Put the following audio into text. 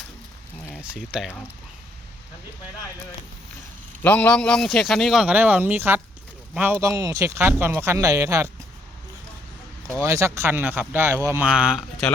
แม่สีแตกครับ คันนี้ไปได้เลย ลองเช็คคันนี้ก่อนก็ได้ว่ามันมีคลัตช์เราต้องเช็คคลัตช์ก่อนว่าคันไหนถ้า ขอให้สักคันนะครับได้เพราะว่ามาจะ